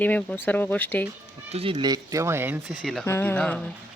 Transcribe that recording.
मी सर्व गोष्टी. तुझी लेक तेव्हा NCC ला होती ना.